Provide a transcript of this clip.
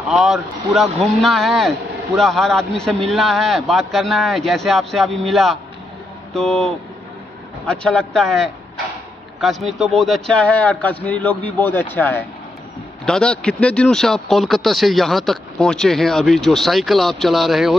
और पूरा घूमना है, पूरा हर आदमी से मिलना है, बात करना है। जैसे आपसे अभी मिला तो अच्छा लगता है। कश्मीर तो बहुत अच्छा है और कश्मीरी लोग भी बहुत अच्छा है। दादा, कितने दिनों से आप कोलकाता से यहाँ तक पहुँचे हैं? अभी जो साइकिल आप चला रहे हैं और